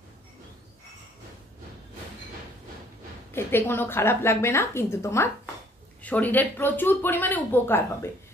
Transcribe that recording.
খেতে কোনো খারাপ লাগবে না, কিন্তু তোমার শরীরের প্রচুর পরিমাণে উপকার হবে।